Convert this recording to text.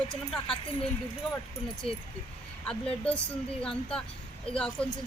వచ్చినప్పుడు ఆ కత్తిని నేను బిర్రుగా పట్టుకున్న చేతికి, ఆ బ్లడ్ వస్తుంది ఇక అంతా. ఇక కొంచెం.